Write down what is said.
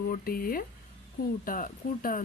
OTA ಕೂಟ. ಕೂಟ.